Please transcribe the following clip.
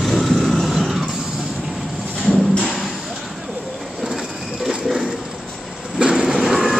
(no speech)